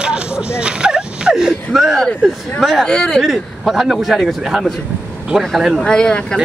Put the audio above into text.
Maya, maya, fiiri, hal ma ku shaariga, hal ma warka kala helno. Ayaa kale.